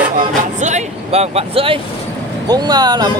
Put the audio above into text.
Vạn rưỡi. Vâng, vạn rưỡi. Cũng là một.